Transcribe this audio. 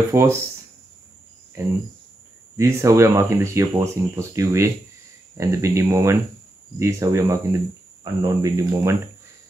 Force, and this is how we are marking the shear force in positive way, and the bending moment, this is how we are marking the unknown bending moment.